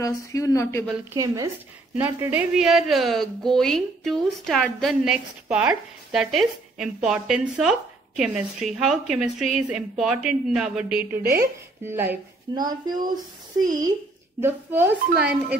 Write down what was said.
Few notable chemists. Now today we are going to start the next part, that is importance of chemistry, how chemistry is important in our day-to-day life. Now if you see the first line,